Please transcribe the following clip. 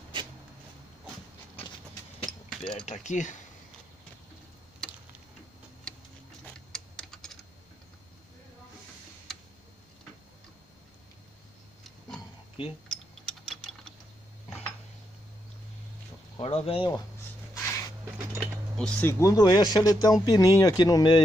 Aperta aqui. Aqui. Agora vem o segundo eixo, ele tem um pininho aqui no meio.